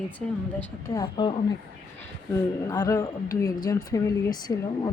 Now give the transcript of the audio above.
আমাদের সাথে আরও অনেক, আরও দুই একজন ফ্যামিলি ছিল।